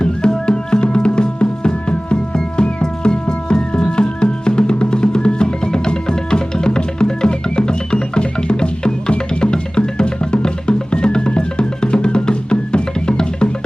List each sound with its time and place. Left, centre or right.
0.0 s music: centre